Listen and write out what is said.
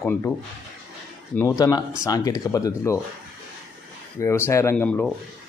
కుంటూ నూతన సాంకేతిక పద్ధతిలో వ్యవసాయ రంగంలో.